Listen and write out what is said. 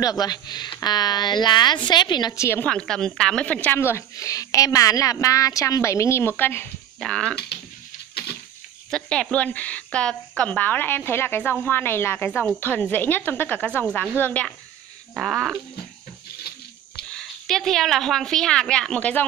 Được rồi. Lá xếp thì nó chiếm khoảng tầm 80% rồi. Em bán là 370.000 một cân. Đó. Rất đẹp luôn. Cẩm báo là em thấy là cái dòng hoa này là cái dòng thuần dễ nhất trong tất cả các dòng dáng hương đấy ạ. Đó. Tiếp theo là Hoàng Phi Hạc đấy ạ, một cái dòng.